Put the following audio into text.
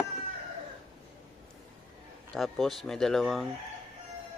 Tapos may dalawang